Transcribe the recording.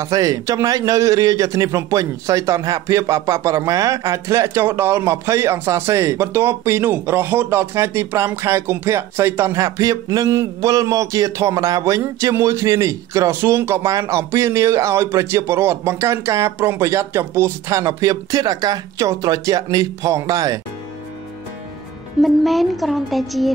សេ។ ចំណែកនៅរាជធានីភ្នំពេញ សីតុណ្ហភាពអប្បបរមាអាចធ្លាក់ចុះដល់20អង្សាសេ។ បន្ទាប់ពីនោះរហូតដល់ថ្ងៃទី5ខែកុម្ភៈ សីតុណ្ហភាពនឹងវិលមកជាធម្មតាវិញ។ ជាមួយគ្នានេះ ក្រសួងក៏បានអំពាវនាវឲ្យប្រជាពលរដ្ឋបង្កើនការប្រុងប្រយ័ត្នចំពោះស្ថានភាពធាតុអាកាសចុះត្រជាក់នេះផងដែរ។ មិនមែនគ្រាន់តែជា